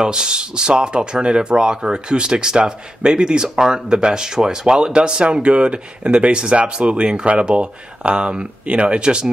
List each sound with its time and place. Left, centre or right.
0.0 s speech: right